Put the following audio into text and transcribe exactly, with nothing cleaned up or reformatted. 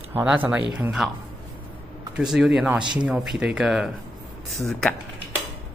好，它长得也很好，就是有点那种犀牛皮的一个质感。